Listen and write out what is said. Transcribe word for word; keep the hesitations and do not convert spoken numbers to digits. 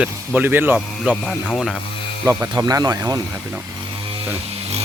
บริเวณรอบรอบบ้านเฮานะครับ รอบกระท่อมน้าหน่อยเฮานะครับพี่น้อง ตัวนี้